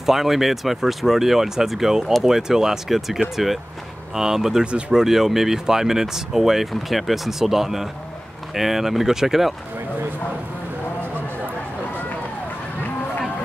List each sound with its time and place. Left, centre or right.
0.0 s speech: centre
4.6 s speech: right
4.9 s speech: centre